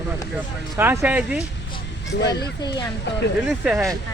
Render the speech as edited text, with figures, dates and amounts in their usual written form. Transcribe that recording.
कहाँ से है जी? दिल्ली से ही हम तो। दिल्ली से है।